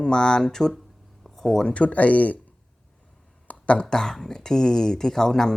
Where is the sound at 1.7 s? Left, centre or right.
Left.